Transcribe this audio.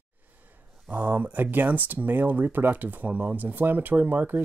Against male reproductive hormones, inflammatory markers.